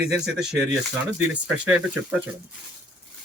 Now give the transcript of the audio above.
Designs అయితే share చేస్తున్నాను. దీని స్పెషల్ ఏంటో చెప్తా చూడండి.